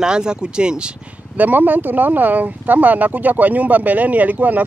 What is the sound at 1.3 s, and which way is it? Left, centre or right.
Speech, right.